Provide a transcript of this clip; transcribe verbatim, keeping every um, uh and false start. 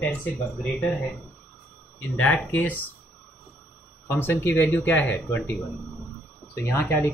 Ten से greater है, in that case function की वैल्यू क्या है, twenty one. तो यहाँ क्या लिख